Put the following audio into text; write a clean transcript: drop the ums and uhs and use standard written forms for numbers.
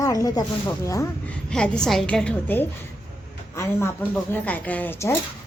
आणलं ते आपण बघूया. हे आधी साईडला ठेवते आणि मग आपण बघूया काय काय याच्यात.